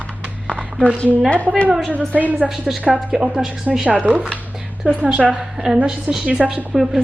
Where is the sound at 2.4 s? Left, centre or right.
Centre.